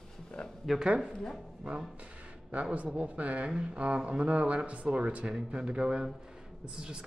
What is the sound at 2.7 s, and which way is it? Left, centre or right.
Speech, right.